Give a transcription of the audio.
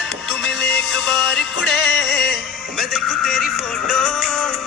तू मिले एक बार कुड़े, मैं देखूं तेरी फोटो।